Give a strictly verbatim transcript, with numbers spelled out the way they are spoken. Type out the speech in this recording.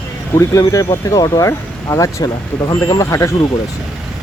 কুড়ি কিলোমিটার পর থেকে অটো আর আগাচ্ছে না, তো তখন থেকে আমরা হাঁটা শুরু করেছি।